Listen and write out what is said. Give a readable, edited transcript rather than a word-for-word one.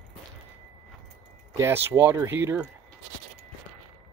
Gas water heater.